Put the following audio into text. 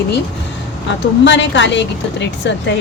ತುಂಬಾ ಖಾಲಿಯಾಗಿತ್ತು ಥ್ರೆಡ್ಸ್ ಅಂತ.